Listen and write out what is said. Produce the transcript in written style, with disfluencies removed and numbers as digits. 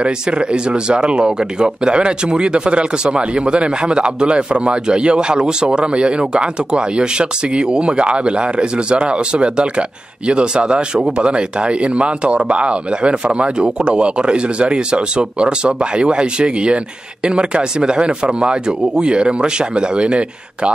Si ra-iisul wasaare looga dhigo. Madaxweynaha Jamhuuriyadda Federaalk Soomaaliya, Mudane Maxamed Cabdulaahi Farmaajo, ayaa waxaa lagu soo warramayaa inuu gacanta ku hayo shaqsigii uu u magacaabi lahaa ra-iisul wasaaraha cusub ee dalka, iyadoo saadaasha ugu badan ay tahay in maanta oo Arbacaa Madaxweyne Farmaajo uu ku dhawaaqo ra-iisul wasaarihiisa cusub. Warar soo baxaya waxay sheegayeen in markaasi Madaxweyne Farmaajo uu u yeeray murashax madaxweyne.